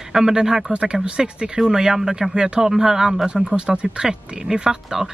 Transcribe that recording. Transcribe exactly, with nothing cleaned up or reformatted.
Ja, men den här kostar kanske sextio kronor, ja men då kanske jag tar den här andra som kostar typ trettio, ni fattar.